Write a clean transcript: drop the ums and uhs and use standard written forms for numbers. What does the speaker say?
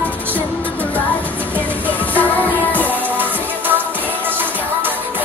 ฉันอันตรายแต่จะ gonna get